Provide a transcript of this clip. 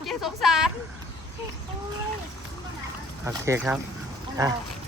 เจ๊สงสาร โอเคครับ อ่ะ